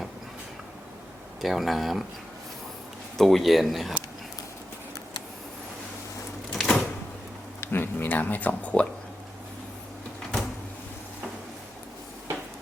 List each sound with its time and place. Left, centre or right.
1.4 s speech: centre
3.2 s speech: centre
6.5 s a sound: centre
7.6 s speech: left